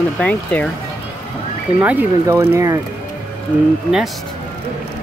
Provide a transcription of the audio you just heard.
The bank there. They might even go in there and nest.